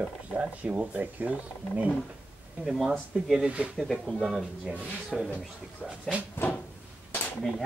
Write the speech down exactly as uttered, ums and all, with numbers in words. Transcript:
Çok güzel. She would accuse me. Şimdi must'ı gelecekte de kullanabileceğimizi söylemiştik zaten. Will.